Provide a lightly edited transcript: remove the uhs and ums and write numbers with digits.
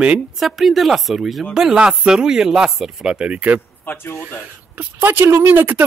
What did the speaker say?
Se aprinde laserul. Bă, laserul e laser, frate, adică face lumină câtă.